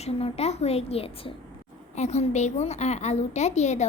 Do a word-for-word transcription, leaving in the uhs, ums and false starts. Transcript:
কষানোটা হয়ে গিয়েছে। এখন বেগুন আর আলুটা দিয়ে দেওয়া।